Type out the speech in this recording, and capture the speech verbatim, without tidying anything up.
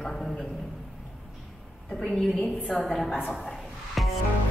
Condominium. Ito po yung unit, so tara, pasok tayo.